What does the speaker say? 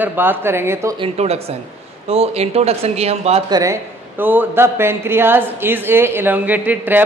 अगर बात करेंगे तो इंट्रोडक्शन की हम बात करें तो the pancreas is a elongated trap।